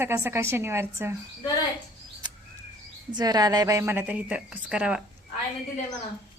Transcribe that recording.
सकाळ सकाळ शनिवारचं. जर आलाय बाई मला तर इथं कसं करावा. आईने दिले म्हणा.